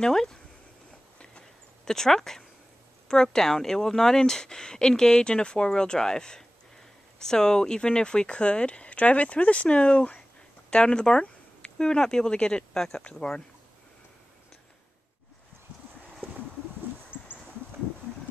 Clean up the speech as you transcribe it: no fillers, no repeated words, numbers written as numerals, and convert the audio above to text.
Know what? The truck broke down. It will not engage in a four-wheel drive. So even if we could drive it through the snow down to the barn, we would not be able to get it back up to the barn.